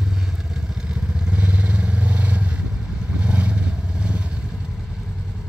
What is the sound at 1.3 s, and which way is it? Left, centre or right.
Vehicle, centre.